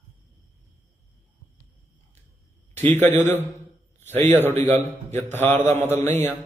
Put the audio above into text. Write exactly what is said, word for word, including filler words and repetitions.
ٹھیک آ جودھیو، صحیح آ تہاڈی گل، جت ہار دا مطلب نہیں آ۔